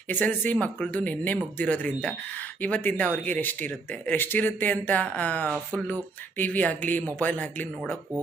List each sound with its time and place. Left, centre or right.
0.1 s speech: left